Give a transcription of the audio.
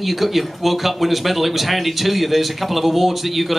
You got your World Cup winners medal, it was handed to you. There's a couple of awards that you got.